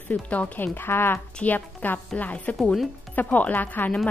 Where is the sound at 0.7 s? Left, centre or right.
Left.